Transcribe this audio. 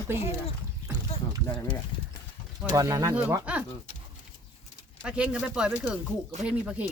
ปีละ ได้ไหม ก่อนหน้านั้นอยู่บ่ ปลาเค็งก็ไปปล่อยไปเข่งขู่ก็บ่เห็นมีปลาเค็ง